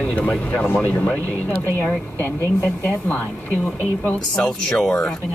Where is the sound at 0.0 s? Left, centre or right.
Centre.